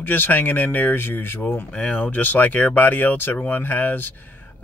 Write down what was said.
Just hanging in there as usual. You know, just like everybody else, everyone has